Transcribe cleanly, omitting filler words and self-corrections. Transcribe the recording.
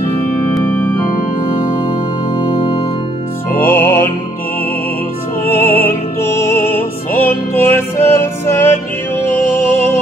Santo, santo, santo es el Señor.